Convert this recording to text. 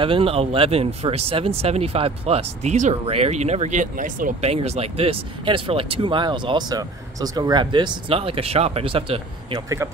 7-Eleven for a 775 plus. These are rare. You never get nice little bangers like this. And it's for like 2 miles also. So let's go grab this. It's not like a shop. I just have to, you know, pick up